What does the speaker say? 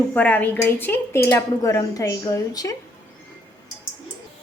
ઉપર આવી ગઈ છે, તેલ આપણું ગરમ થઈ ગયું છે.